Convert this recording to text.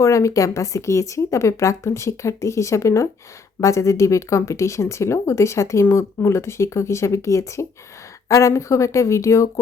পর আমি ক্যাম্পাসে গিয়েছি, তবে প্রাক্তন শিক্ষার্থী হিসাবে নয়, বাচ্চাদের ডিবেট কম্পিটিশন ছিল, ওদের সাথেই মূলত শিক্ষক হিসাবে গিয়েছি। আর আমি খুব একটা ভিডিও।